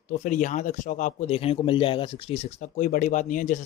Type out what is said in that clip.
तो फिर यहाँ तक स्टॉक आपको देखने को मिल जाएगा 66 तक, कोई बड़ी बात नहीं है। जिस